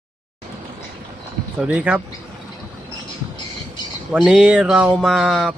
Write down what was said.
สวัสดีครับ วันนี้เรามา